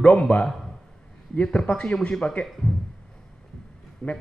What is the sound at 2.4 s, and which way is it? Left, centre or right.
Speech, centre.